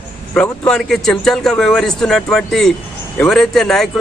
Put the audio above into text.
ప్రభుత్వానికి చెంచాలుగా వ్యవహరిస్తున్నటువంటి ఎవరైతే నాయకులు.